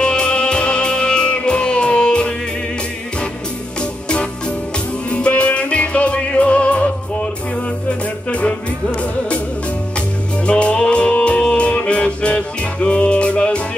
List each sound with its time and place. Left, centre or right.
0.0 s music: centre
4.1 s music: centre
8.3 s music: left
9.9 s music: left